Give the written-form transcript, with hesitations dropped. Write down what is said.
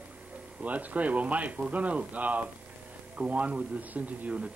Well, that's great. Well, Mike, we're going to go on with this interview in a